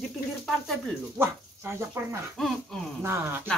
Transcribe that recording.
Di pinggir pantai belum? Wah, saya pernah. Nah,